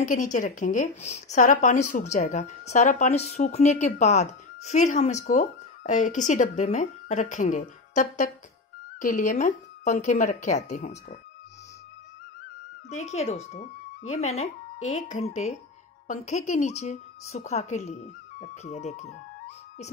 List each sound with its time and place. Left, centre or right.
0.0 s a woman's voice: left
12.9 s a woman's voice: left